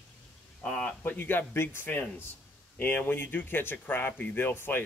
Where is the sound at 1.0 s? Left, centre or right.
Left.